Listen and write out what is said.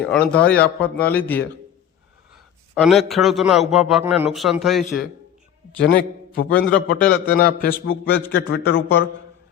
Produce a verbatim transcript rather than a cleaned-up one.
અણધારી આફતના લીધે અનેક ખેડૂતોના ઊભા પાકને નુકસાન થયું છે, જેને ભૂપેન્દ્ર પટેલે તેના ફેસબુક પેજ કે ટ્વિટર ઉપર.